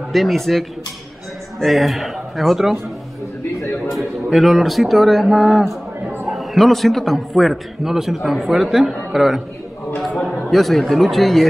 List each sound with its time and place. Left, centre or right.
0.1 s a man's voice: centre
3.9 s a man's voice: centre